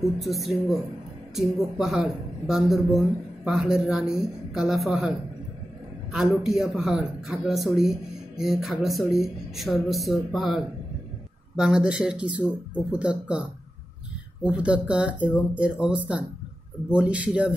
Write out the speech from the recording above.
উচ্চশৃঙ্গ চিম্বুক পাহাড়, বান্দরবন, পাহাড়ের রানী কালাপাহাড়, আলুটিলা পাহাড়, খাগড়াছড়ি সর্বোচ্চ পাহাড়। বাংলাদেশের কিছু উপত্যকা এবং এর অবস্থান। বলিশিরা।